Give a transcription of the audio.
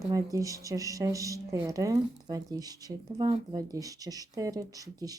26, 4, 22, 24, 30.